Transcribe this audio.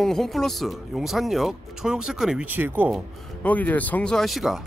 홈플러스 용산역 초역세권에 위치해 있고, 여기 이제 성서아시가